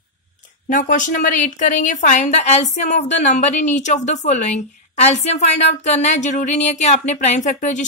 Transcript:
Now question number 8 करेंगे, find the LCM of the number in each of the following. LCM find out करना है, जरूरी नहीं है कि आपने प्राइम फैक्टराइजेशन।